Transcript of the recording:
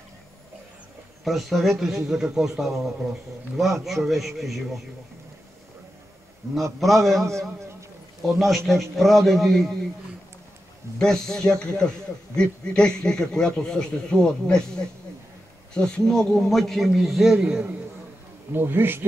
Представете си за какво става въпрос. Два човешки живота. Направен от нашите прадеди без всякакъв вид техника, която съществува днес. С много мъки и мизерия, но вижте.